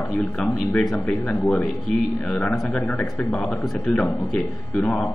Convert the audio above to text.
He will come, invade some places and go away. Rana Sanga did not expect Babur to settle down. Okay, you know,